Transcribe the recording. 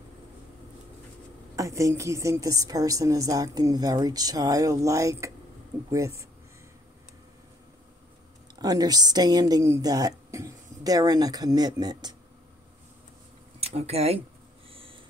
I think you think this person is acting very childlike with understanding that they're in a commitment. Okay?